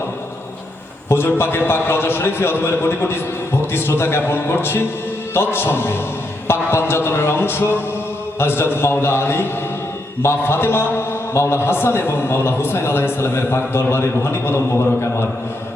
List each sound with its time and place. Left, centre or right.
1.1 s a man's voice: left